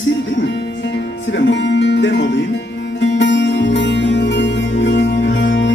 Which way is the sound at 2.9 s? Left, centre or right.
Left.